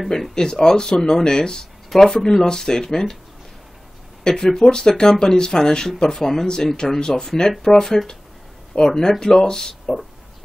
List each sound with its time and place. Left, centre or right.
0.1 s speech: centre
4.2 s speech: centre